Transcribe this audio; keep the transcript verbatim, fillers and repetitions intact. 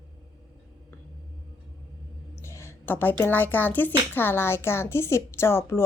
ต่อไปเป็นรายการที่ สิบ ค่ะ รายการที่ สิบ จอบหลวง